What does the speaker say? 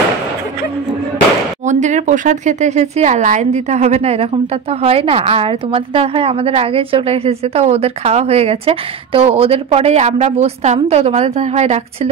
মন্দিরের প্রসাদ খেতে এসেছি আর লাইন দিতে হবে না এরকমটা তো হয় না। আর তোমাদের দাদা হয় আমাদের আগে চলে এসেছে, তো ওদের খাওয়া হয়ে গেছে, তো ওদের পরেই আমরা বসতাম। তো তোমাদের দাদা হয় ডাকছিল।